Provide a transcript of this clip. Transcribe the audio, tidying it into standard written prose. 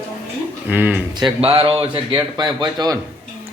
છેક બહાર આવો, છેક ગેટ પાસે પહોંચો ને.